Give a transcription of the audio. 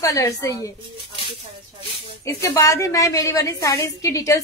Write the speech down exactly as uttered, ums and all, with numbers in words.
Colour से ये। इसके बाद ही मैं मेरी वाली साड़ी की डिटेल्स।